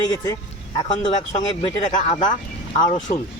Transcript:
হয়ে গেছে। এখন দেবো একসঙ্গে বেটে রাখা আদা আর রসুন।